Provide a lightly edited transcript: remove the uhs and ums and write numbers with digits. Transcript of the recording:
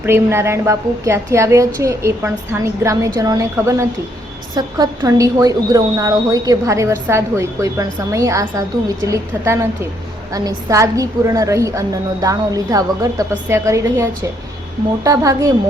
પ્રેમનારાયણ બાપુ ક્યાંથી આવ્યા છે એ પણ સ્થાનિક ગ્રામ્યજનોને ખબર નથી. સખત ઠંડી હોય, ઉગ્ર ઉનાળો હોય કે ભારે વરસાદ હોય, કોઈ પણ સમયે આ સાધુ વિચલિત થતા નથી અને સાદગીપૂર્ણ રહી અન્નનો દાણો લીધા વગર તપસ્યા કરી રહ્યા છે. મોટા ભાગે.